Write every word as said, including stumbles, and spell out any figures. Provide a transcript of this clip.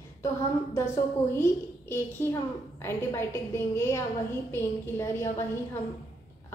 तो हम दसों को ही एक ही हम एंटीबायोटिक देंगे या वही पेन किलर या वही हम।